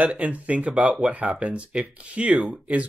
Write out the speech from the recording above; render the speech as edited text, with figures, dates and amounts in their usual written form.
And think about what happens if Q is